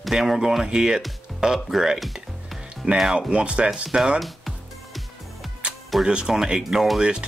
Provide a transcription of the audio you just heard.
Then we're going to hit upgrade. Now, once that's done, we're just going to ignore this.